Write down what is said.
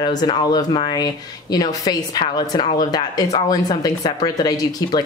And all of my, you know, face palettes and all of that. It's all in something separate that I do keep like